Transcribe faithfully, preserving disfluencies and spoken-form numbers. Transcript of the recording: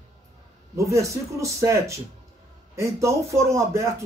No versículo sete, então foram abertos